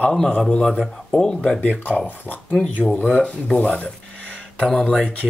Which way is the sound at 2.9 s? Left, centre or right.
Left.